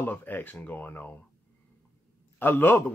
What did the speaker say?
Of action going on. I love the